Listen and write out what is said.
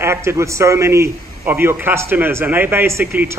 Acted with so many of your customers, and they basically